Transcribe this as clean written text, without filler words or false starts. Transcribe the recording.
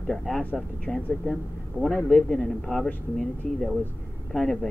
Our ass off to translate them. But when I lived in an impoverished community that was kind of